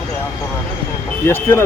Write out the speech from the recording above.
ಎಷ್ಟು ದಿನ?